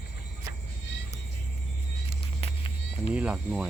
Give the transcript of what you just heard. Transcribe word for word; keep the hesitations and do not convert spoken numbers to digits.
อันนี้หลักหน่วย